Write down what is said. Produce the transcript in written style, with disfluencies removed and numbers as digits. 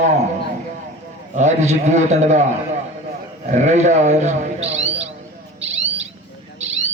ಆದಿಶಕ್ತಿ ತಂಡದ ರೈಡರ್.